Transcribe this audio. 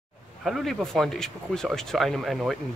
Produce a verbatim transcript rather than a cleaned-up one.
Hallo liebe Freunde, ich begrüße euch zu einem erneuten